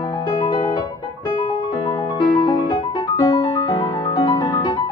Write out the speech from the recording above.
(no speech)